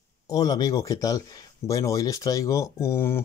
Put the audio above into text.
Hola amigos, ¿qué tal? Bueno, hoy les traigo un